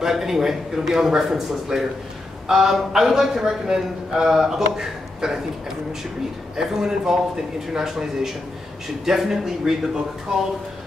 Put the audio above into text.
But anyway, it'll be on the reference list later. I would like to recommend a book that I think everyone should read. Everyone involved in internationalization should definitely read the book called